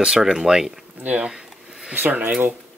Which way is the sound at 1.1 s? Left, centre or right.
Right.